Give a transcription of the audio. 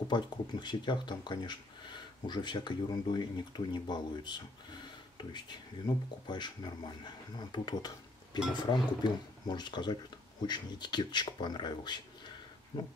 Покупать в крупных сетях, там, конечно, уже всякой ерундой никто не балуется. То есть вино покупаешь нормально. Ну, а тут вот Пино Фран купил, можно сказать, вот очень этикеточка понравился. Ну,